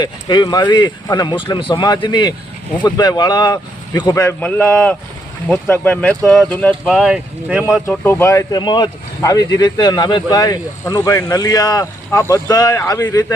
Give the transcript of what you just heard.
એવી મારી અને મુસ્લિમ સમાજની ભૂપતભાઈ વાળા, ભીખુભાઈ મલ્લા, મુસ્તાકભાઈ મહેતા, જુનેદભાઈ તેમજ છોટુભાઈ તેમજ આવી જ રીતે નાવેદભાઈ, અનુભાઈ નલિયા, આ બધા આવી રીતે.